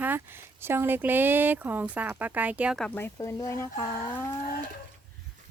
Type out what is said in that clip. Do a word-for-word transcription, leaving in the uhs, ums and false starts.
ช่องเล็กๆของสาวประกายแก้วกับใบเฟิร์นด้วยนะคะ